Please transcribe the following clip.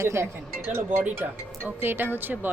দেখেন, এটা হলো বডিটা। ওকে, এটা হচ্ছে।